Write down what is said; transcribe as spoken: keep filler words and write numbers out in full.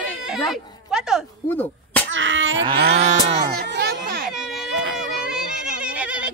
Ya. ¿Cuántos? Uno. Ah.